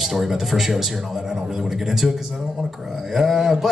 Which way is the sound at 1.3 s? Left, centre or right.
Right.